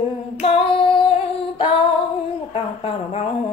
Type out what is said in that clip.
Boom, boom, boom, boom, boom.